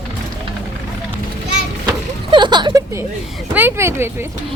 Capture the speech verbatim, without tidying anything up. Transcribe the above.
Wait, wait, wait, wait.